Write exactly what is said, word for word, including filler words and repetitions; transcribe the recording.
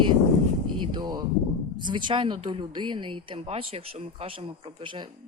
І до, звичайно, до людини, і тим паче, якщо ми кажемо про.